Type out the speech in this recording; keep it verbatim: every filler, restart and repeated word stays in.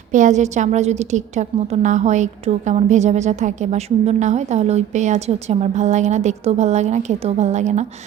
পেঁয়াজের চামড়া যদি ঠিকঠাক মতো না হয়, একটু কেমন ভেজা ভেজা থাকে বা সুন্দর না হয়, তাহলে ওই পেঁয়াজ হচ্ছে আমার ভাল লাগে না, দেখতেও ভাল লাগে না, খেতেও ভাল লাগে না।